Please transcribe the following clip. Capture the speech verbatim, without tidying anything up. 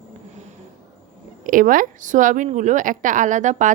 এবার সোয়াবিনগুলো একটা আলাদা পাত্রে।